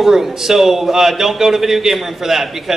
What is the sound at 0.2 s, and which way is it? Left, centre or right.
A man's voice, centre.